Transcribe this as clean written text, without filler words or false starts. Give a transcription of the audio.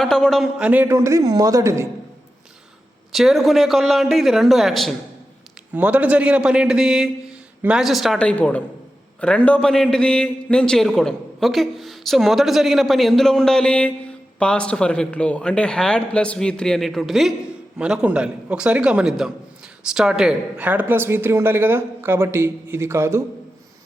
అవ్వడం అనేటువంటిది మొదటిది. చేరుకునే కల్లా అంటే ఇది రెండో యాక్షన్. మొదట జరిగిన పని ఏంటిది? మ్యాచ్ స్టార్ట్ అయిపోవడం. రెండో పని ఏంటిది? నేను చేరుకోవడం. ఓకే, సో మొదట జరిగిన పని ఎందులో ఉండాలి? పాస్ట్ పర్ఫెక్ట్లో, అంటే had plus V3 అనేటువంటిది మనకు ఉండాలి. ఒకసారి గమనిద్దాం. Started, had plus V3 ఉండాలి కదా, కాబట్టి ఇది కాదు.